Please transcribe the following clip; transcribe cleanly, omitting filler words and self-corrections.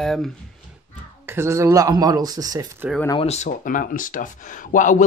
Because there's a lot of models to sift through and I want to sort them out and stuff. What I will